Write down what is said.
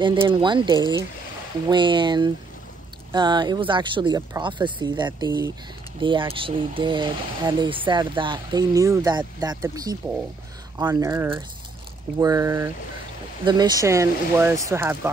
And then one day when it was actually a prophecy that they actually did, and they said that they knew that the people on earth were, the mission was to have